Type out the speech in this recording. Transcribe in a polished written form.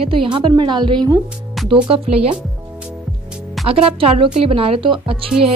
तो यहाँ पर मैं डाल रही हूँ 2 कप लैया। अगर आप 4 लोग के लिए बना रहे तो अच्छी है।